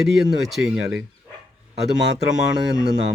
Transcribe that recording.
എന്ന് വെച്ച് കഴിഞ്ഞാൽ അത് മാത്രമാണ് എന്ന് നാം.